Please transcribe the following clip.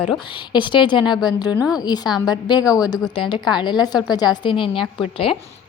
ಎಷ್ಟೇ ಜನ ಬಂದ್ರೂ ಈ ಸಾಂಬಾರು ಬೇಗ ಒದಗುತ್ತೆ. ಅಂದರೆ ಕಾಳೆಲ್ಲ ಸ್ವಲ್ಪ ಜಾಸ್ತಿ ನೆನೆ ಹಾಕ್ಬಿಟ್ರೆ.